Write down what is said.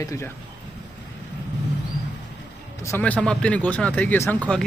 તું જા. તો સમય સમાપ્તિની ઘોષણા થઈ ગઈ, શંખ વાગી.